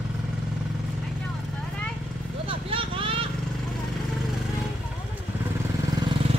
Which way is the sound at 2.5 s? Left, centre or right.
Right.